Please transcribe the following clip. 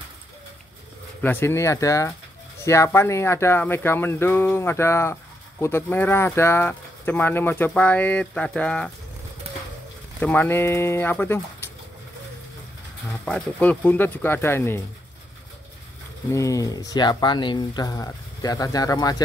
Sebelah sini ada siapa nih? Ada Mega Mendung, ada Kutut Merah, ada Cemani Mojopahit, ada Cemani apa itu? Apa itu? Kul Buntut juga ada ini. Ini siapa nih? Udah di atasnya remaja.